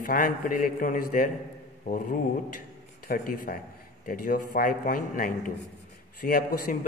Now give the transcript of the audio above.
5 unpaired electron is there, root 35, that is your 5.92. So ये आपको simple.